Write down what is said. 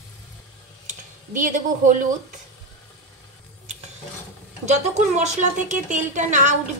দিয়ে দেবো হলুদ। যতক্ষণ মশলা থেকে তেলটা না উঠবে।